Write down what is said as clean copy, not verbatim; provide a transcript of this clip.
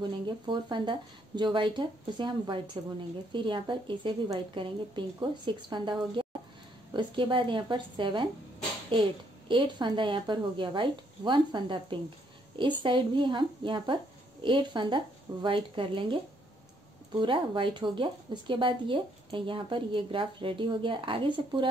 बुनेंगे, 4 फंदा जो वाइट है उसे हम वाइट से बुनेंगे। फिर यहाँ पर इसे भी वाइट करेंगे, पिंक को 6 फंदा हो गया। उसके बाद यहाँ पर 7 8, 8 फंदा यहाँ पर हो गया वाइट, 1 फंदा पिंक। इस साइड भी हम यहाँ पर 8 फंदा वाइट कर लेंगे, पूरा वाइट हो गया। उसके बाद ये यहाँ पर ये ग्राफ रेडी हो गया। आगे से पूरा।